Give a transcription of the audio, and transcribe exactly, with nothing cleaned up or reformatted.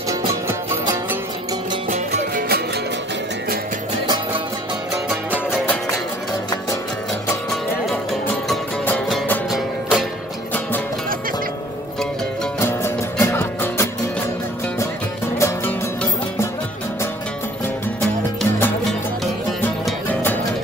(no speech)